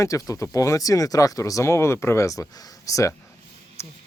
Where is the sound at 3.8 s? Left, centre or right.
Left.